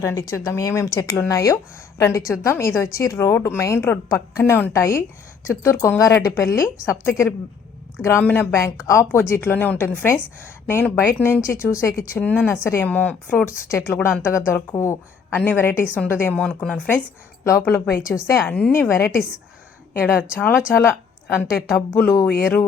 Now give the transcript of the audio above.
రండి చూద్దాం ఏమేమి చెట్లు ఉన్నాయో రండి చూద్దాం. ఇది వచ్చి road, main road పక్కనే ఉంటాయి. చిత్తూరు కొంగారెడ్డిపల్లి సప్తగిరి గ్రామీణ బ్యాంక్ ఆపోజిట్లోనే ఉంటుంది ఫ్రెండ్స్. నేను బయట నుంచి చూసేకి చిన్న నర్సరీ ఏమో, ఫ్రూట్స్ చెట్లు కూడా అంతగా దొరకవు, అన్ని వెరైటీస్ ఉండదేమో అనుకున్నాను ఫ్రెండ్స్. లోపల పోయి చూస్తే అన్ని వెరైటీస్ ఇక్కడ చాలా చాలా అంటే టబ్బులు, ఎరువు.